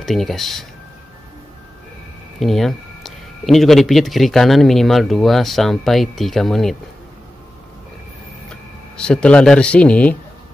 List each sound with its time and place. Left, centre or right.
0.0 s speech: centre
2.4 s speech: centre
8.5 s speech: centre